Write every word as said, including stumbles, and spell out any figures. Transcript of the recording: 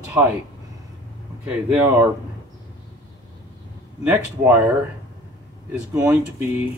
Tight. Okay, then our next wire is going to be